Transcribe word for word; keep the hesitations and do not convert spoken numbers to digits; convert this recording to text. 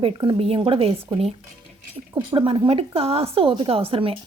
పెట్టుకున్న బియ్యం కూడా వేసుకుని ఇప్పుడు మనకు మటుకు కాస్త ఓపిక అవసరమే.